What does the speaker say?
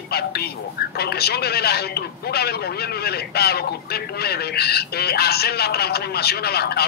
Participativo, porque son desde las estructuras del gobierno y del Estado que usted puede hacer la transformación a